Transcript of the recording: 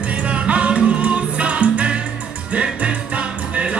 Abúsate de.